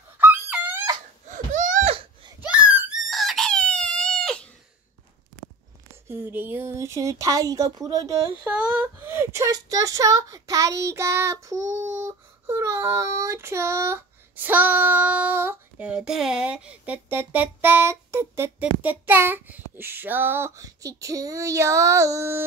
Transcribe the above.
하야! 그래서 다리가 부러져서 철서서 다리가 부러져서 따따따따따따따따따따 쇼 히트요.